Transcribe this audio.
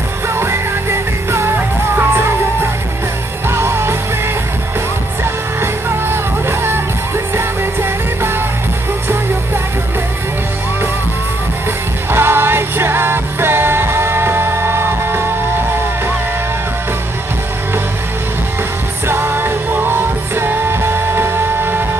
The way I did before. Don't turn your back on me. I won't be. Time won't hurt the damage anymore. Don't turn your back on me. I can't fail. Time won't tell.